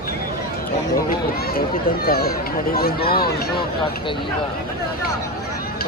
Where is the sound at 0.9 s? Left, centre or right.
Left.